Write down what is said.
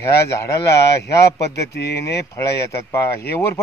ह्या झाडाला ह्या पद्धतीने फळं येतात. पहा, हे वर.